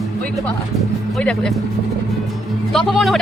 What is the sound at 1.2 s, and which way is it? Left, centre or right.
Speech, centre.